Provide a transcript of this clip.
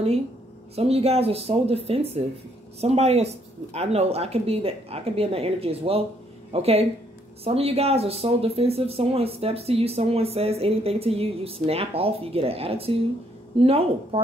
Some of you guys are so defensive. Somebody is, I know I can be in that energy as well. Okay. Some of you guys are so defensive. Someone steps to you, someone says anything to you, you snap off, you get an attitude. No.